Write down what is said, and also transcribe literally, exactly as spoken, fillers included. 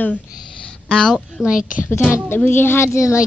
Out, like we got, we had to like.